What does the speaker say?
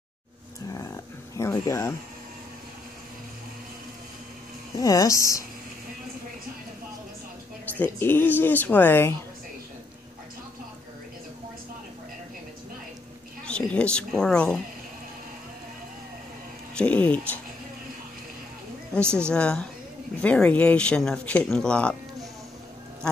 Alright, here we go. This is the easiest way to get squirrel to eat. This is a variation of kitten glop.